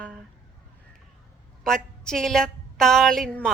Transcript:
പച്ചിലത്താളിൻ.